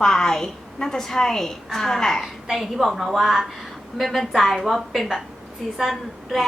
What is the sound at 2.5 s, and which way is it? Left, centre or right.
A woman's voice, centre.